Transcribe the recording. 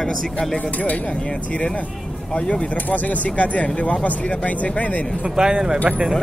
सिक्का लिएको थियो होइन, यहाँ छिरेन। यो भित्र पसेको सिक्का चाहिँ हामीले वापस लिन पाइन्छ कि पाइँदैन? पाइँदैन भाइ, पाइँदैन।